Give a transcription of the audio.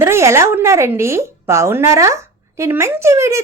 అందరూ ఎలా ఉన్నారండి? బాగున్నారా? నేను మంచి వీడియో.